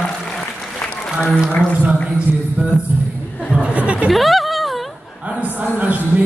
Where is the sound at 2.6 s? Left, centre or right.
Right.